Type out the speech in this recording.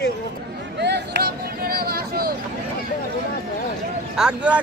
এক জোড়া।